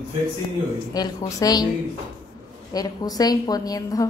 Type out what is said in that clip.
El Hussein poniendo.